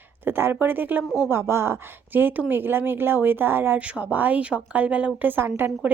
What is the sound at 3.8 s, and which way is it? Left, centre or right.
Speech, right.